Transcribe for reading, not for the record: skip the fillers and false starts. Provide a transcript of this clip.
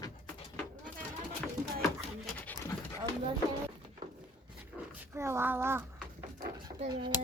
엄마 생일. 그래, 와, 와.